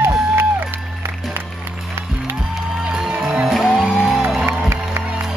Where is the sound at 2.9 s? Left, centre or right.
Centre.